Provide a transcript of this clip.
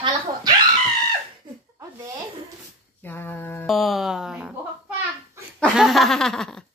Akala ko, ah! Oh, de. Yan. Oh. May buhok pa.